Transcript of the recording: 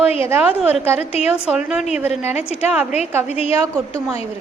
ஏதாவது ஒரு கருத்தையோ சொல்லணும்னு இவர் நினச்சிட்டா அப்படியே கவிதையாக கொட்டுமா இவர்.